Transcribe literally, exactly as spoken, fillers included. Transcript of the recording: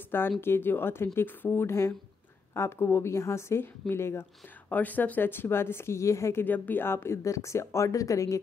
पाकिस्तान के जो authentic food हैं आपको वो भी यहाँ से मिलेगा। और सबसे अच्छी बात इसकी ये है कि जब भी आप इधर से ऑर्डर करेंगे।